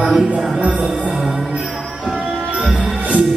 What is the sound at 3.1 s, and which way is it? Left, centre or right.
Music, right.